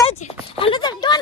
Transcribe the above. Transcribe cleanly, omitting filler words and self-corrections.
Another.